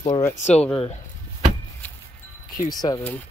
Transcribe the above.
Florett Silver Q7.